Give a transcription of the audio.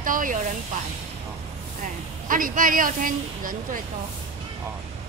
都有人摆。哎，啊，礼拜六天人最多。哦。